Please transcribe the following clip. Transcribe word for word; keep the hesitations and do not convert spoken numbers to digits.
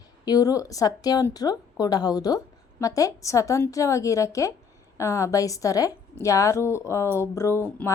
ಇವರು ಸತ್ಯವಂತರು ಕೂಡ ಹೌದು, ಮತ್ತು ಸ್ವತಂತ್ರವಾಗಿರೋಕ್ಕೆ ಬಯಸ್ತಾರೆ. ಯಾರು ಒಬ್ಬರು.